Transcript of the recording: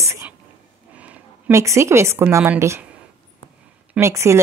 మిక్సీకి వేసుకుందామండి. మిక్సీలో.